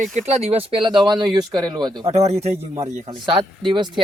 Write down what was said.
કેટલા દિવસ પહેલા દવાનો યુઝ કરેલું હતું? અઠવાડિયું થઈ ગયું મારી ખાલી. 7 દિવસથી.